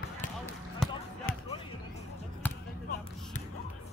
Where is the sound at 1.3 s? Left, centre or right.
Left.